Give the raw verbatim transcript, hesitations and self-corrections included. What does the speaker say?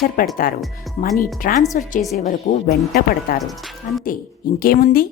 పెడతారు. Money transfer చేసే వరకు వెంట పడతారు. అంతే, ఇంకేముంది?